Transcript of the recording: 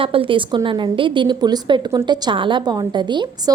చేపలు తీసుకున్నానండి. దీన్ని పులుసు పెట్టుకుంటే చాలా బాగుంటుంది. సో